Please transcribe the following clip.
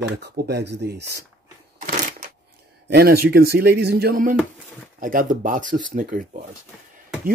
Got a couple bags of these. And as you can see, ladies and gentlemen, I got the box of Snickers bars. You